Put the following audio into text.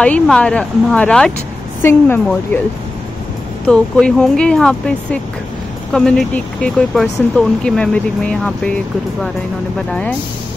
भाई महाराज सिंह मेमोरियल। तो कोई होंगे यहाँ पे सिख कम्युनिटी के कोई पर्सन, तो उनकी मेमोरी में यहाँ पे गुरुद्वारा इन्होंने बनाया है।